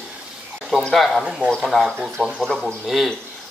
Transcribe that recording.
จงได้อนุโมทนากุศลผลบุญนี้